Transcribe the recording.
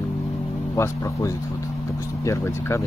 У вас проходит, вот, допустим, первая декада.